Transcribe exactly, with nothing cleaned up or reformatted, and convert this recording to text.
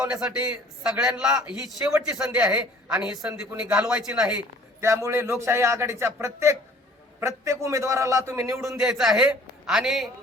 होण्यासाठी सगळ्यांना ही शेवटची संधी आहे आणि ही संधी कुणी घालवायची नाही. त्यामुळे लोकशाही आघाडीच्या प्रत्येक प्रत्येक उमेदवाराला तुम्ही निवडून द्यायचं आहे आणि.